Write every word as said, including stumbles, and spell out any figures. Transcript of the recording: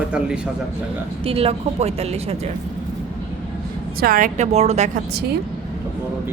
পঁয়তাল্লিশ হাজার টাকা। তিন লক্ষ পঁয়তাল্লিশ হাজার। আচ্ছা, আর একটা বড় দেখাচ্ছি। বড়।